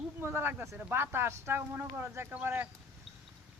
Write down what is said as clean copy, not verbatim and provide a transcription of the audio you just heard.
খুব মজা লাগতেছে রে, বাতাসটাও মনে করো যে একেবারে।